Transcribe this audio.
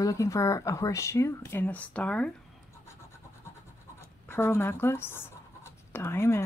We're looking for a horseshoe and a star. Pearl necklace, diamond.